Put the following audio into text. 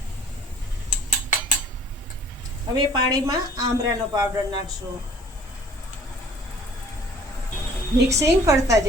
હવે પાણીમાં આમળાનો પાવડર નાખશું. મિક્સિંગ કરતા.